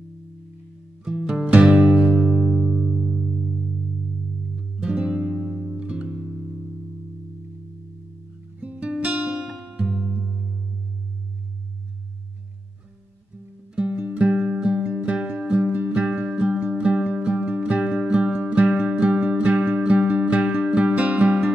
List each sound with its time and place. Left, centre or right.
1.0 s music: centre
2.1 s music: centre
4.6 s music: centre
8.5 s music: right
13.7 s music: right